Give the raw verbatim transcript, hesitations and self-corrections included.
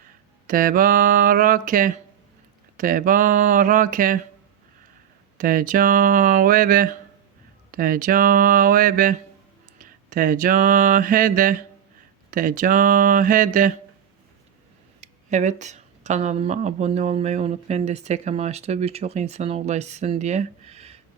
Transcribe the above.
Tebarake, tebarake. Tecavebe, tecavebe. Tecahede, tecahede. Evet, kanalıma abone olmayı unutmayın. Destek amaçlı birçok insana ulaşsın diye.